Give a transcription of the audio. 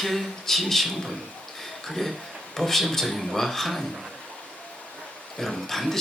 지으신 분, 그게 법신 부처님과 하나님. 여러분 반드시.